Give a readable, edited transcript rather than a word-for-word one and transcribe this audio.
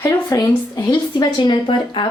Hello friends, health Shiva channel પર આપ.